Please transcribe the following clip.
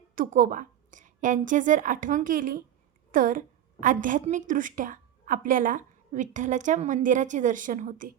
तुकोबा यांचे जर आठवण केली तर आध्यात्मिकदृष्ट्या आपल्याला विठ्ठलाच्या मंदिराचे दर्शन होते.